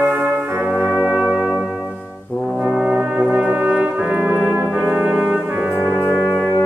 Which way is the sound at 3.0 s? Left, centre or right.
Right.